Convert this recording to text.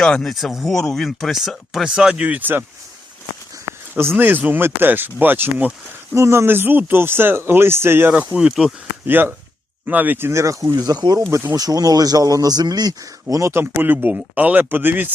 Тягнеться вгору, він присаджується. Знизу ми теж бачимо, ну, на низу то все листя я рахую, то я навіть і не рахую за хвороби, тому що воно лежало на землі, воно там по-любому. Але подивіться.